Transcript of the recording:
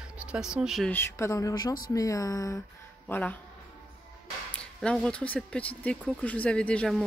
De toute façon, je suis pas dans l'urgence, mais voilà. Là, on retrouve cette petite déco que je vous avais déjà